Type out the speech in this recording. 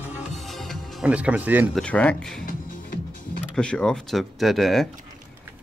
When it's coming to the end of the track, push it off to dead air.